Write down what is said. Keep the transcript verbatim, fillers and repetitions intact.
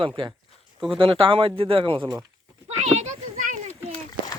কে তোকে তো টাহা মার দিয়ে দেখা মশলো। ভাই, এটা তো যায় না কে।